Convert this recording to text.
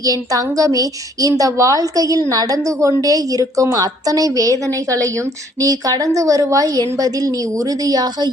என் தங்கமே, இந்த வாழ்க்கையில் நடந்து கொண்டே இருக்கும் அத்தனை வேதனைகளையும் நீ கடந்து வருவாய் என்பதில் நீ உறுதியாக.